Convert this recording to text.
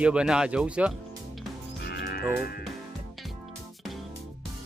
બનાવવા જવું છે તો.